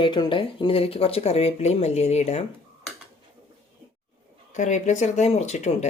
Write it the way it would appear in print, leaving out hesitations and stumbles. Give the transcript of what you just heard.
ആയിട്ടുണ്ട്. ഇനി ഇതിലേക്ക് കുറച്ച് കറിവേപ്പിലയും മല്ലിയിലയും ഇടാം. കറിവേപ്പില ചെറുതായി മുറിച്ചിട്ടുണ്ട്.